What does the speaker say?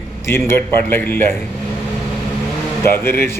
तीन गट पाडला गेलेले आहे. दादर.